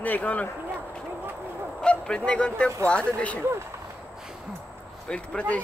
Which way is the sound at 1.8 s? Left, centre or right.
Centre.